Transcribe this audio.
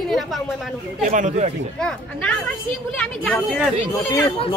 চিনি নাপাওঁ মই মানুহ। এই মানুহটো ৰাখিছে। নাম সিং বুলি আমি জানো, সিং বুলি জানো।